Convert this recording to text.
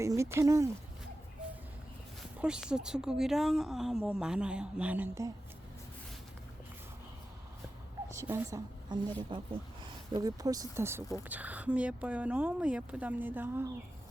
이 밑에는 폴스 수국이랑 뭐 많아요. 많은데 시간상 안 내려가고, 여기 폴스타 수국 참 예뻐요. 너무 예쁘답니다.